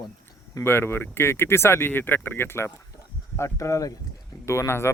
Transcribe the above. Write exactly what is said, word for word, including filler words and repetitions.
बरं बरं कि किती साली हे ट्रॅक्टर घेतला आपण? अठराला घेतलं. दोन हजार.